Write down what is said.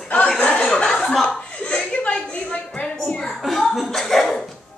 Okay, let me do it. Small. You can like be like right up here.